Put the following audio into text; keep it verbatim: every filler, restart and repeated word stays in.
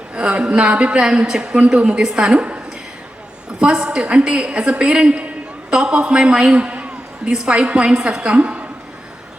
నా అభిప్రాయం చెప్పుకుంటూ ముగిస్తాను. ఫస్ట్ అంటే, as a parent, top of my mind these five points have come.